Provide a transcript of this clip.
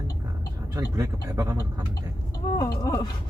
하니까 천천히 브레이크 밟아가면서 가면 돼. 어.